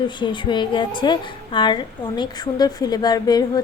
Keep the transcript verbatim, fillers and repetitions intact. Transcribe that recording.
শেষ হয়ে গেছে আর অনেক সুন্দর ফ্লেভার বের হচ্ছে।